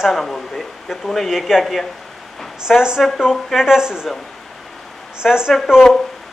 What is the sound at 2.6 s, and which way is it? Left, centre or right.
A woman's voice, centre.